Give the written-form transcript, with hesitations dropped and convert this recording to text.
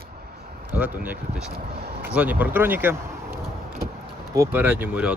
Але то не критично. Задні парктроніки. По передньому ряду.